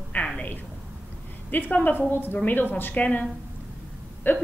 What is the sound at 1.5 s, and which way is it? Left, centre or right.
A woman's voice, left.